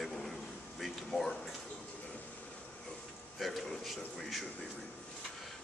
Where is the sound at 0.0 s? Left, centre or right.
Centre.